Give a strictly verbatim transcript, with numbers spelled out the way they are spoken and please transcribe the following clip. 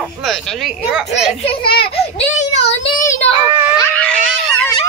Look, I'll eat you up then. Nino, Nino!